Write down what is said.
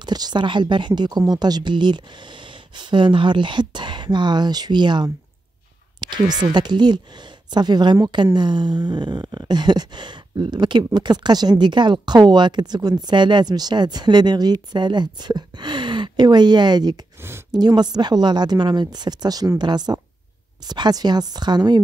قدرتش صراحة البارح ندير لكم مونتاج بالليل في نهار الحد، مع شوية كيوصل داك الليل صافي vraiment كان ما كتبقاش عندي كاع القوة، كتكون تسالات مشات l'énergie تسالات. ايوا هي هذيك. اليوم الصباح والله العظيم راه ما صيفطتهاش للمدرسة، صبحات فيها السخانه.